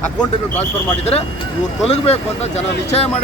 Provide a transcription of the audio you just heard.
ಅಕೌಂಟ್ಗಳು ಟ್ರಾನ್ಸ್ಫರ್ ಮಾಡಿದರೆ ಇವ್ರು ತೊಲಗಬೇಕು ಅಂತ ಜನ ನಿಶ್ಚಯ ಮಾಡಿ.